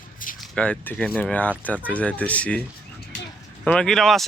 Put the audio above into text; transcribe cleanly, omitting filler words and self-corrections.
গাড়ির থেকে নেমে হাঁটতে হাঁটতে যাইতেছি। তোমরা কিরম আছো?